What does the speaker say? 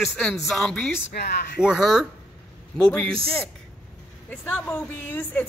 And zombies. Or her. Moby's Dick. It's not Moby's, it's